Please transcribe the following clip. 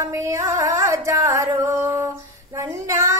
हजारो। नन्या।